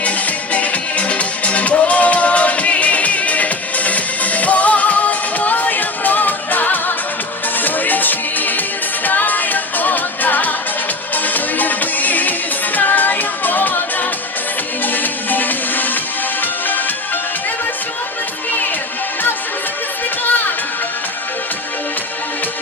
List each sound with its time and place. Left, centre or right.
0.0 s music: left